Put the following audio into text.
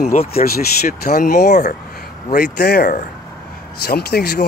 Look, there's a shit ton more right there. Something's going.